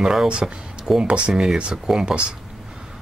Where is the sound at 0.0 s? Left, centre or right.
Centre.